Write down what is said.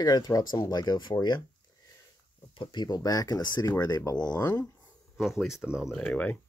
I gotta throw up some Lego for you. I'll put people back in the city where they belong. Well, at least the moment anyway.